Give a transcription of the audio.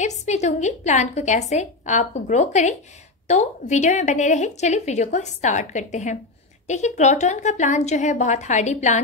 Tips भी दूंगी plant को कैसे आप ग्रो करें, तो वीडियो में बने रहे। चलिए वीडियो को स्टार्ट करते हैं। देखिए, क्रोटॉन का प्लांट जो है बहुत हार्डी प्लांट।